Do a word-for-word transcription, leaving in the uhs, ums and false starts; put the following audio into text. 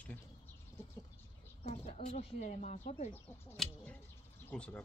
Știi? Ca așa, roșiile le mai acoperi? Cum să le